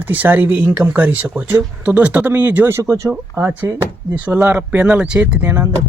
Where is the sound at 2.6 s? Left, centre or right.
Right; by 5.5 s centre.